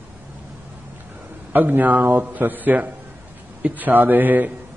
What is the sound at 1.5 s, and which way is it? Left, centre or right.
A man's voice, right.